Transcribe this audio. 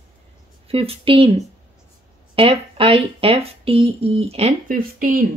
15, FIFTEN, 15.